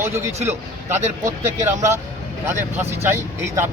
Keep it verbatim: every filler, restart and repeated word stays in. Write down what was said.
সহযোগী ছিল, তাদের প্রত্যেকের আমরা তাদের ফাঁসি চাই, এই দাবি।